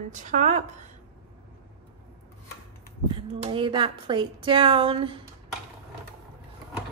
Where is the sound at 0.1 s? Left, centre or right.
Right.